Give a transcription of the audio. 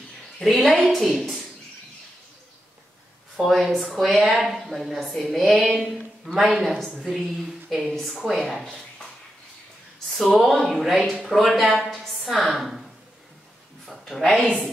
Rewrite it. 4n squared minus mn minus 3n squared. So you write product sum. Factorize.